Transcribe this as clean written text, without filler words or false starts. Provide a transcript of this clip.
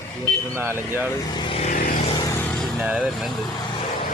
ഒരു നാലഞ്ചാള് പിന്നാലെ വരുന്നുണ്ട്.